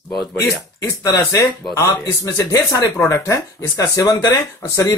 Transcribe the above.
बहुत बढ़िया। इस तरह से आप इसमें से ढेर सारे प्रोडक्ट हैं, इसका सेवन करें और शरीर।